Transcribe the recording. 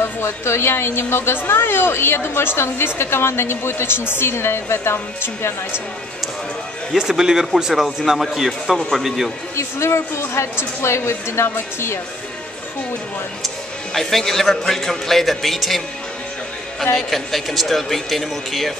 Вот, то я и немного знаю, и я думаю, что английская команда не будет очень сильной в этом чемпионате. Если бы Ливерпуль сыграл с «Динамо Киев», кто бы победил? If Liverpool had to play with Dynamo Kiev, who would win? I think Liverpool can play the B team, and they can still beat Dynamo Kiev.